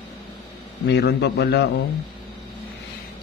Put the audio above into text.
Mayroon pa pala, oh.